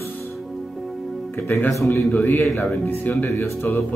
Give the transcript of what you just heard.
Que tengas un lindo día y la bendición de Dios Todopoderoso.